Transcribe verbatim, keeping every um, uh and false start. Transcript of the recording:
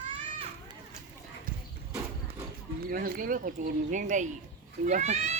ดีนะเรื่องเขาจูนยังได้อีกเรือ